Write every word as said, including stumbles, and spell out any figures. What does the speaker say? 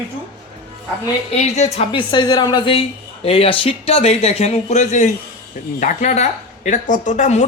আপনি এই যে ছাব্বিশ সাইজের আমরা যেই এই শীটটা দেই, দেখেন উপরে যে ঢাকনাটা, এটা কতটা মোটা।